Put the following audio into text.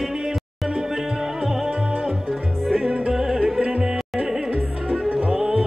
Inima nu vrea să îmbătrânesc.